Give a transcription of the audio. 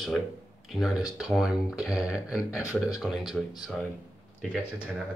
So you know there's time, care and effort that's gone into it. So it gets a 10 out of